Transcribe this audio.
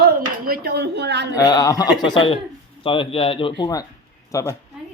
งวยโจรหัวล้าน เออเอาซอยซอยซอยอย่าพูดมากซอยไป